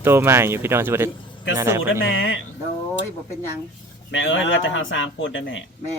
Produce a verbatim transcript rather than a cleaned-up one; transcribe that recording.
ตัวใหม่อยู่พี่น้องสิบ่ได้ กระสูได้แม่ โดยบ่เป็นหยัง แม่เอ้ยเรือแต่เฮาสามคนได้แม่ แม่